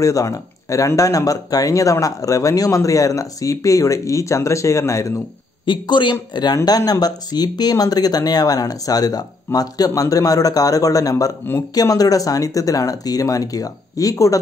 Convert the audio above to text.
ാണ്. രണ്ടാം നമ്പർ കഴിഞ്ഞ തവണ റവന്യൂ മന്ത്രിയായിരുന്ന CPIയുടെ E ചന്ദ്രശേഖരനായിരുന്നു. ഇക്കുറിയും രണ്ടാം നമ്പർ CPI മന്ത്രിക്ക് തന്നെയാവാനാണ് സാധ്യത. മറ്റ് മന്ത്രിമാരുടെ കാറുകളുടെ നമ്പർ മുഖ്യമന്ത്രിയുടെ സാന്നിധ്യത്തിലാണ് തീരുമാനിക്കുക. ഈ കൂട്ടത്തിൽ.